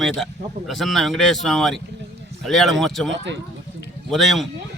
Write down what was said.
ప్రసన్న వెంకటేశ్వర స్వామి వారి కళ్యాణ మహోత్సవం ఉదయం.